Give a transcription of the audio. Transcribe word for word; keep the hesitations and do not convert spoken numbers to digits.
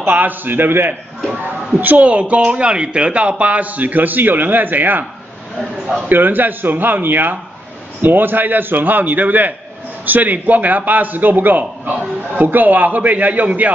八十，对不对？做工要你得到八十，可是有人会怎样？有人在损耗你啊，摩擦在损耗你，对不对？所以你光给他八十够不够？不够啊，会被人家用掉。